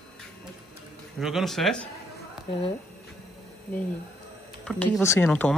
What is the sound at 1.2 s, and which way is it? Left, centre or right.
Speech, centre.